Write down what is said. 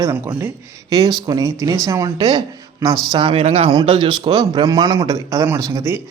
అనుకోండి, వేసుకొని తినేసామంటే నా సామీరంగా ఉంటుంది చూసుకో, బ్రహ్మాండంగా ఉంటుంది. అదనమాట సంగతి.